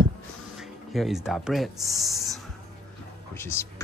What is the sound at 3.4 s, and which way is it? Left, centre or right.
Speech, centre.